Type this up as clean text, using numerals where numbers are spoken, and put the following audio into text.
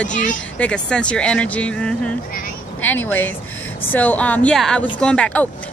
You, they can sense your energy. Anyways, so yeah, I was going back. Oh,